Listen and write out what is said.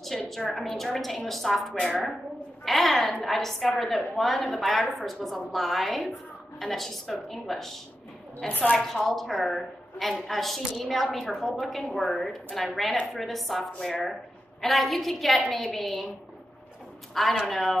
To German to English software, and I discovered that one of the biographers was alive and that she spoke English. And so I called her, and she emailed me her whole book in Word, and I ran it through the software. And you could get maybe, I don't know,